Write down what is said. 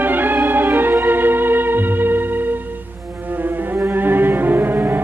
(no speech)